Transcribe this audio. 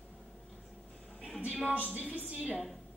Dimanche difficile.